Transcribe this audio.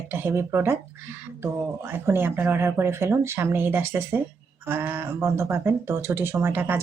একটা heavy product. তো এখনই আপনারা অর্ডার করে ফেলুন, সামনে ঈদ আসতেছে, বন্ধ পাবেন, তো ছুটির সময়টা কাজে।